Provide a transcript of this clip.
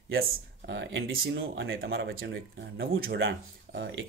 Yes, એનડીસીનું અને તમારા વચ્ચેનું એક નવું જોડાણ એક.